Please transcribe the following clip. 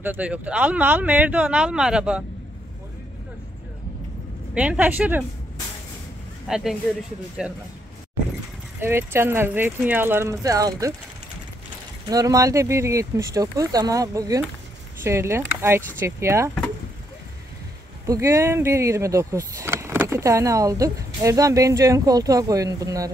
Burada da yoktur. Alma alma Erdoğan, alma araba. Ben taşırım. Hadi görüşürüz canlar. Evet canlar, zeytinyağlarımızı aldık. Normalde 1.79 ama bugün şöyle ayçiçek yağı. Bugün 1.29. İki tane aldık. Erdoğan, bence ön koltuğa koyun bunları.